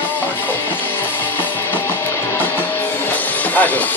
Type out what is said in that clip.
All right, cool. How you doing?